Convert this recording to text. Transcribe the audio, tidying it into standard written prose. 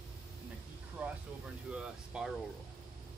And the crossover into a spiral roll.